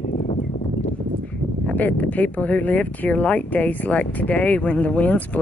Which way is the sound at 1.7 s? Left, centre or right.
Left.